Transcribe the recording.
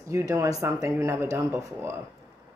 You doing something you never done before.